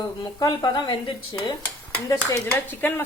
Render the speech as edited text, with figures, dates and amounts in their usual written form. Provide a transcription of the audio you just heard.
முக்கால் பதம் வெந்துடுச்சு. இந்த ஸ்டேஜில் சிக்கன்.